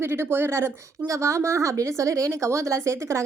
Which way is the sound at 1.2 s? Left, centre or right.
Right.